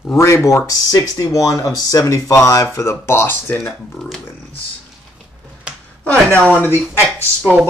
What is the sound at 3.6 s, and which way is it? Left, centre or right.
Speech, centre.